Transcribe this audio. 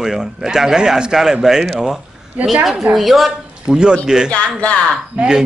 Ya. Lek canggah ya Aska, lek mbae apa? Ya Niki canggah. Buyut. Buyut nggih. Canggah. Nggih.